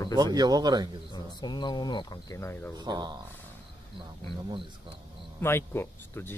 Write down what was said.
いや、分からへんけどさ。うん、そんなものは関係ないだろうけど。はあ。まあ、こんなもんですか。まあ一個、ちょっと